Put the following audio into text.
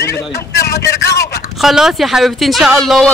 لما ترجعوا بقى. خلاص يا حبيبتي ان شاء الله.